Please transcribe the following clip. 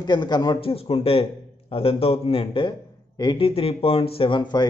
కింద కన్వర్ట్ చేసుకుంటే అది ఎంత అవుతుంది అంటే 83.75.